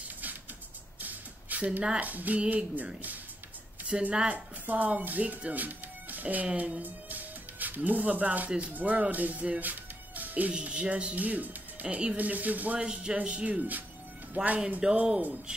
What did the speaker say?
To not be ignorant, to not fall victim and move about this world as if it's just you. And even if it was just you, why indulge?